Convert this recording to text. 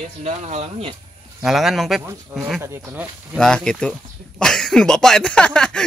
Sendal halangannya. Ngalangan, Mang Pep. Tadi kena. Lah gitu. Bapak eta.